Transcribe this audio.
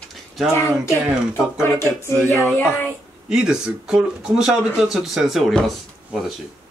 じゃんけんぽっころけつよ。あ、いいです。このシャーベットはちょっと先生おります。私。